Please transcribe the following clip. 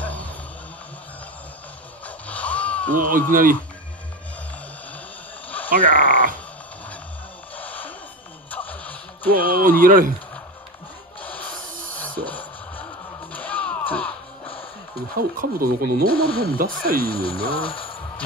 おお、いきなり。あぎゃー。うわー、逃げられへん。そう。このカブトのこのノーマルフォームダッサいねんな。